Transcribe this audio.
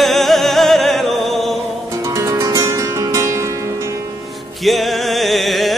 Quiérelo.